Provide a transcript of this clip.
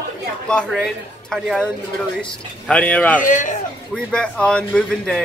Bahrain, tiny island in the Middle East. Tiny island. We met on moving day.